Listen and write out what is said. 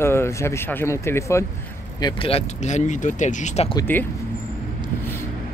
J'avais chargé mon téléphone. J'avais pris la nuit d'hôtel juste à côté.